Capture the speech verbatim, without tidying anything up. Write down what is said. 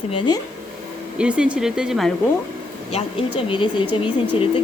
같으면은 일 센티미터를 뜨지 말고 약 일 점 일에서 일 점 이 센티미터를 뜨.